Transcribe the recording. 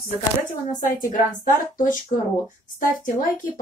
Заказать его на сайте grandstar.ru. Ставьте лайки,